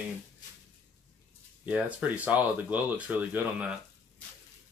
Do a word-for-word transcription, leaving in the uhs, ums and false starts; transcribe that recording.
Yeah, it's pretty solid. The glow looks really good on that.